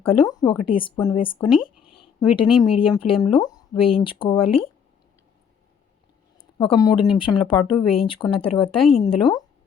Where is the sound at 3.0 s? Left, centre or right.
Left.